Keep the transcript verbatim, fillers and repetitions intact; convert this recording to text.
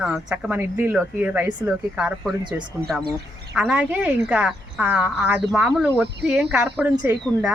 చక్క మన ఇడ్లీలోకి, రైస్లోకి కారపొడిని చేసుకుంటాము. అలాగే ఇంకా అది మామూలు ఒత్తి ఏం కారపొడిని చేయకుండా.